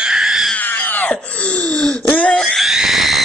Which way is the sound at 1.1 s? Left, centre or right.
Left.